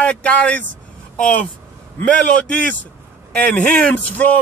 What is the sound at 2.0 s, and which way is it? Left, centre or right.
A man's voice, centre.